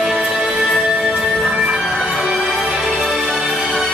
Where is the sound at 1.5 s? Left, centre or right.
Centre.